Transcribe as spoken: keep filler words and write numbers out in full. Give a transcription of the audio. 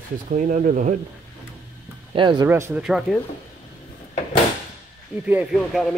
It's clean under the hood, as the rest of the truck is. E P A fuel economy.